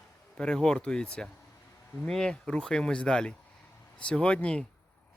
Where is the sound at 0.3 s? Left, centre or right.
Centre.